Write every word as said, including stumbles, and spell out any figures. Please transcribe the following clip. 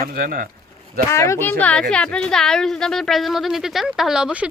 যায় না। আরো কিন্তু আছে, আপনারা যদি আরো রিজনেবল প্রাইসের মধ্যে নিতে চান তাহলে অবশ্যই।